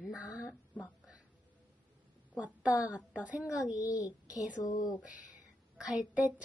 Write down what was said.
나 막 왔다 갔다 생각이 계속 갈 때.